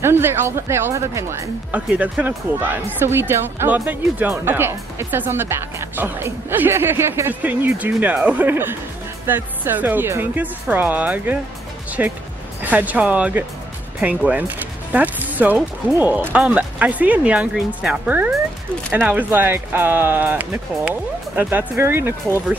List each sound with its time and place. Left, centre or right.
0.0 s speech: right
2.2 s speech: right
7.4 s speech: right